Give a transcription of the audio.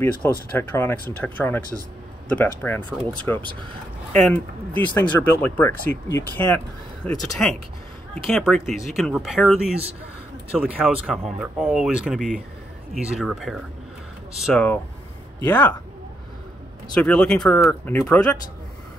Be as close to Tektronix, and Tektronix is the best brand for old scopes. And these things are built like bricks. You can't, it's a tank. You can't break these. You can repair these till the cows come home. They're always going to be easy to repair. So, yeah. So if you're looking for a new project,